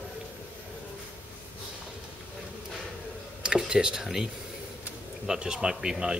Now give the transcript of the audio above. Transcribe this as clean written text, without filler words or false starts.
I can taste honey. That just might be my